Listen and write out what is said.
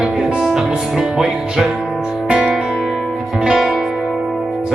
Pies na ostróg moich brzęk.